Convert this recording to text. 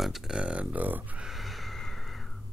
And